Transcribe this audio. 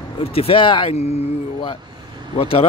ارتفاع وتراجع.